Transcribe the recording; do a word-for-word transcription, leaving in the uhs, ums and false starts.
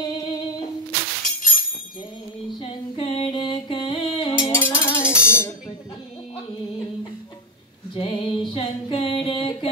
Jai Shankar Kailashpati, Jai Shankar.